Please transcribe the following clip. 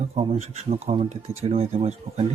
Comment సెక్షన్లో comment అయితే చేయడం అయితే మర్చిపోకండి.